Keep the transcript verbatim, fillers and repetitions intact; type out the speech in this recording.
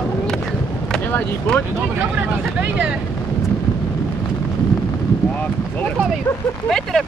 Nevadí, poď. Dobre, dobre, to se vejde. Tak, dobre. Petr.